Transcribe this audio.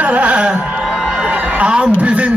I'm beating.